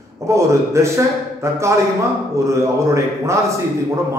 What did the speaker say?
அப்போ ஒரு தசை தற்காலிகமாக ஒரு அவருடைய குணாதிசயத்தை கூட.